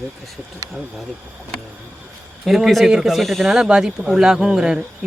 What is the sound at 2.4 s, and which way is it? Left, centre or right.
Speech, centre.